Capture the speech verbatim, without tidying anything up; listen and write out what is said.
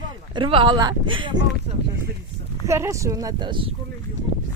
Рвала. Треба оце вже зрізати. Хорошо, Наташ. Коли його.